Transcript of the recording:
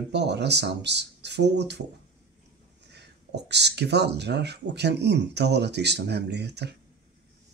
Bara sams två och två. Och skvallrar och kan inte hålla tyst om hemligheter.